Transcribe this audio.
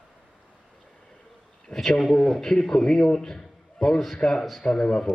W ciągu kilku minut Polska stanęła w